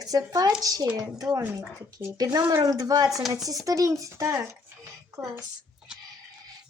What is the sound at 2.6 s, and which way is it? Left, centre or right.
Speech, right.